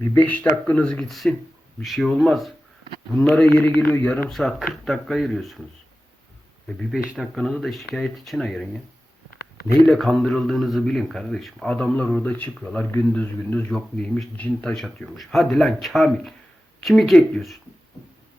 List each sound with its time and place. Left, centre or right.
0.2 s speech: centre
1.0 s a man's voice: centre
3.8 s speech: left
4.3 s a man's voice: centre
7.2 s a man's voice: centre
9.9 s a man's voice: centre
11.8 s a man's voice: centre